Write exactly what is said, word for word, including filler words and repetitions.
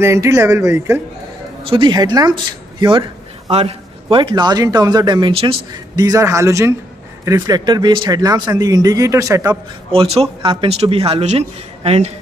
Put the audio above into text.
An entry level vehicle. So the headlamps here are quite large in terms of dimensions. These are halogen reflector based headlamps, and the indicator setup also happens to be halogen. And